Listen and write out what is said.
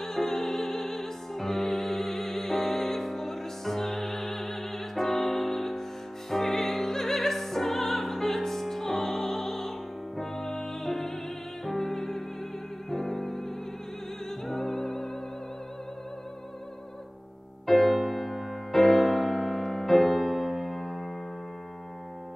Liv for søte, fylle savnets tomme.